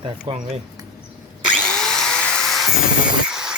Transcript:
ตากล้องเลย